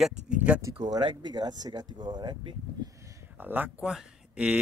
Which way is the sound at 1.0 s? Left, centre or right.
Right.